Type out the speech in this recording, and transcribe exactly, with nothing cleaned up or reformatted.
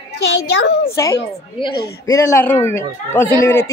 Seis. Miren la Ruby con su libretita.